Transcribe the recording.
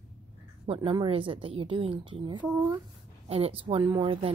What number is it that you're doing, Junior? 4. And it's one more than